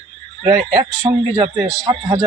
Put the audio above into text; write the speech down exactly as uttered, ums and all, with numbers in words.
প্রায় একসঙ্গে যাতে সাত হাজার।